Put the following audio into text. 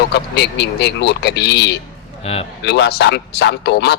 กับเลขวิ่งเลขรูดก็ดี ครับ หรือว่าสามตัวมา